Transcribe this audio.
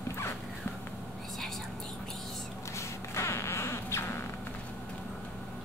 Let's have something, please.